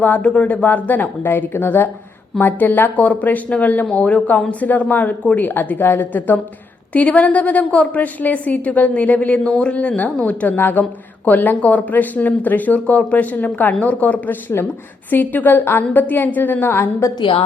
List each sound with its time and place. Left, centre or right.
0.2 s speech: left
1.2 s a woman's voice: left
6.9 s a woman's voice: left
9.5 s speech: centre
9.7 s a woman's voice: left
10.6 s a woman's voice: left
14.5 s speech: left